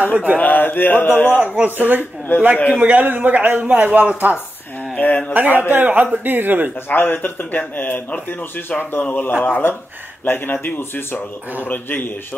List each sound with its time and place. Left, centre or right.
0.0 s a man's voice: right
0.4 s speech: left
1.6 s a man's voice: right
2.0 s speech: left
2.8 s a man's voice: right
4.9 s mantra: left
5.3 s a man's voice: right
6.9 s speech: left